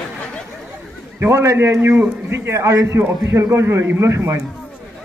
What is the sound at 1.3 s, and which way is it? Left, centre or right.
A man's voice, right.